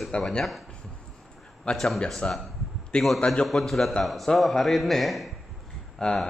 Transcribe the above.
Cerita banyak. Macam biasa. Tengok tajuk pun sudah tahu. So, hari ini,